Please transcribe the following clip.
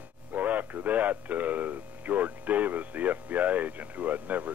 Well, after that, George Davis, the FBI agent who I'd never